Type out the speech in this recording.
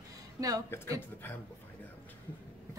No. You have to come to the panel to find out.